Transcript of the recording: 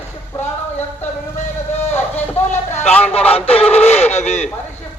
ప్రాణం ఎంత విలువైనదో జంతువుల ప్రాణం కూడా అంతే విలువైనది. మనిషి.